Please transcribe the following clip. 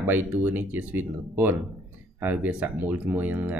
3តួនេះជាស្វ័យប្រព័ន្ធ ហើយវាសមូលជាមួយនឹង